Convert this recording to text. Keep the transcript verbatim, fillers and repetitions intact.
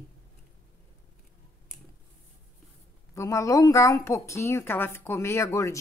Vamos alongar um pouquinho, que ela ficou meia gordinha.